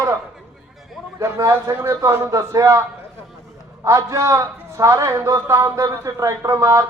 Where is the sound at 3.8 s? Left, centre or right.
Right.